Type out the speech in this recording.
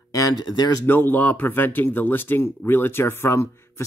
And there's no law preventing the listing realtor from